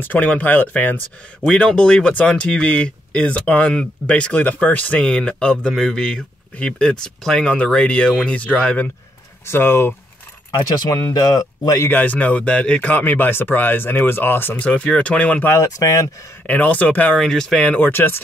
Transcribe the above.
21 Pilot fans, we don't believe what's on TV is on basically the first scene of the movie. It's playing on the radio when he's driving. So I just wanted to let you guys know that it caught me by surprise and it was awesome. So if you're a 21 Pilots fan and also a Power Rangers fan, or just